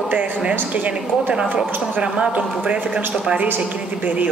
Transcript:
Τέχνες και γενικότερα ανθρώπους των γραμμάτων που βρέθηκαν στο Παρίσι εκείνη την περίοδο.